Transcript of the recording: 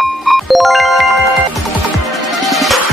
(no speech)